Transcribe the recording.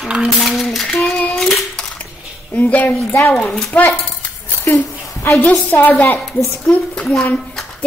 And the Mining the Cannon. And there's that one. But I just saw that the scoop one.